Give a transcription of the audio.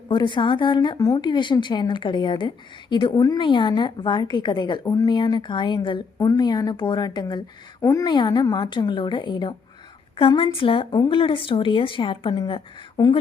ஒரு சாதாரண motivation channel கிடையாது. இது உண்மையான வாழ்க்கை கதைகள், உண்மையான காயங்கள், உண்மையான போராட்டங்கள், உண்மையான மாற்றங்களோட இடம். கமெண்ட்ஸில் உங்களோட ஸ்டோரியை ஷேர் பண்ணுங்கள்.